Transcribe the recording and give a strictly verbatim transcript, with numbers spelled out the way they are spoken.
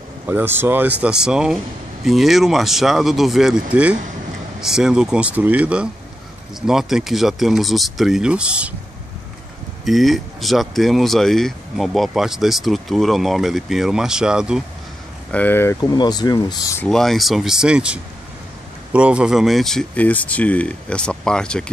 Olha só a estação Pinheiro Machado do V L T sendo construída. Notem que já temos os trilhos e já temos aí uma boa parte da estrutura, o nome ali Pinheiro Machado. É, como nós vimos lá em São Vicente, provavelmente este, essa parte aqui